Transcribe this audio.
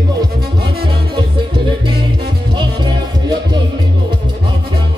Aunque antes de ti, no creas que yo te olvido. Aunque